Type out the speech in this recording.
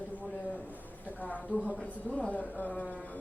Доволі така довга процедура.